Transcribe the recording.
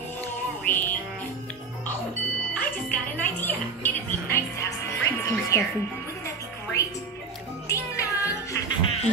Boring. Oh, I just got an idea. It'd be nice to have some friends over here. Wouldn't that be great? Ding dong!